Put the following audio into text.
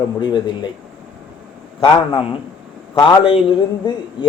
முடிவதில்லை. காரணம், காலையிலிருந்து.